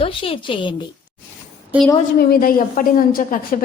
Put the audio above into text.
Share చేయండి. ఈరోజు మీ మీద ఎప్పటి నుంచో కక్ష.